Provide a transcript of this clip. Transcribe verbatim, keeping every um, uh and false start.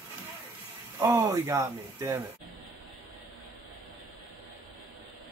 Oh, he got me. Damn it.